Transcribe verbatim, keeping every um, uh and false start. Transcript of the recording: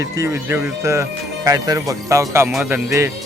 शेती उद्योगाचं काय तर बघताव, कामं धंदे.